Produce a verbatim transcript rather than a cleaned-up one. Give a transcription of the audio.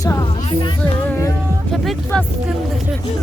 Köpek baskınları.